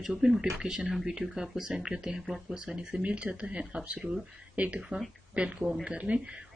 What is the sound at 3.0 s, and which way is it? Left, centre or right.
Speech, right.